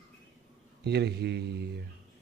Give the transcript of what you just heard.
يلي هي.